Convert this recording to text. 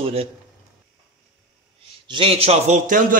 Gente, ó, voltando